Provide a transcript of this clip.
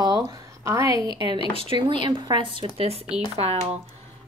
I am extremely impressed with this eFile.